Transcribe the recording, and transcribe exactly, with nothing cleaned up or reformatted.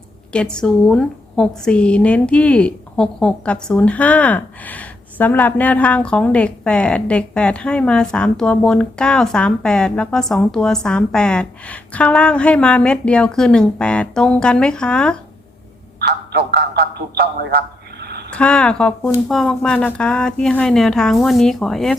เจ็ดศูนย์ หกสี่ เน้นที่ หกหก กับ ศูนย์ห้า สำหรับแนวทางของเด็กแฝดเด็กแฝดให้มา สาม ตัวบน เก้า สาม แปด แล้วก็ สอง ตัว สาม แปด ข้างล่างให้มาเม็ดเดียวคือ หนึ่งแปด ตรงกันไหมคะ ครับตรงกลางครับถูกต้องเลยครับ ค่ะ ขอบคุณพ่อมาก ๆ นะคะ ที่ให้แนวทางงวดนี้ขอ F